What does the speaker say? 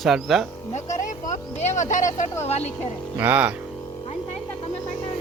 સાટતા. નકર એ પગ બે વધારે સટવા વાલી ખેરે. હા. આન થાય ને તમે.